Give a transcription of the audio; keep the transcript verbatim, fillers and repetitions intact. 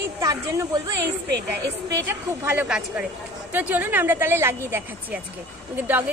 তার জন্য বলবো এই স্প্রেটা, এই স্প্রেটা খুব ভালো কাজ করে। তো চলুন আমরা তাহলে লাগিয়ে দেখাচ্ছি আজকে ডগের।